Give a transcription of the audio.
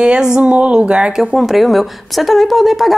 Mesmo lugar que eu comprei o meu. Pra você também poder pagar.